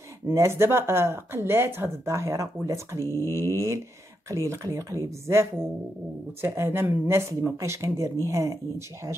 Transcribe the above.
الناس دابا قلات هاد الظاهرة، ولات قليل قليل قليل قليل بزاف. وتا أنا من الناس اللي ما بقيتش كندير نهائيا شي حاجة.